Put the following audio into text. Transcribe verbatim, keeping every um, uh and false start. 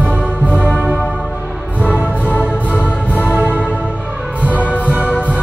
(no speech)